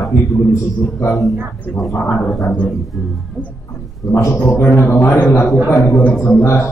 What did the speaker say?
Tapi belum disebutkan manfaat dari tandon itu. Termasuk program yang kemarin dilakukan di 2019.